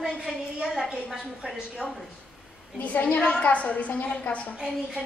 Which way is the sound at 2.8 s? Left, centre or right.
Left.